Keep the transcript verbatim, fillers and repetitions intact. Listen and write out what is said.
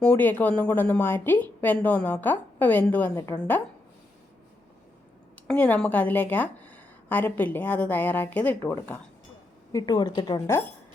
മൂടിയൊക്കെ ഒന്നും കൂടെ ഒന്ന് മാറ്റി വെന്തോ നോക്കാം. ഇപ്പോൾ വെന്ത് വന്നിട്ടുണ്ട്. ഇനി നമുക്കതിലേക്ക് ആ അരപ്പില്ലേ, അത് തയ്യാറാക്കിയത് ഇട്ട് കൊടുക്കാം. ഇട്ട് കൊടുത്തിട്ടുണ്ട്.